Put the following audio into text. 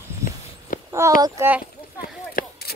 Oh, okay.